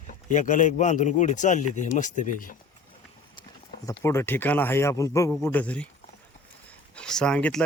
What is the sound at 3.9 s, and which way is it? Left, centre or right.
Speech, centre.